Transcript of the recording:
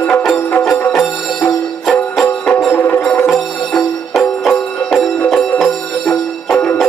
(no speech)